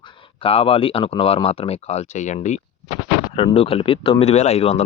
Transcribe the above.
కావాలి అనుకున్న వారు మాత్రమే కాల్ చేయండి. రెండు కలిపి 9,500.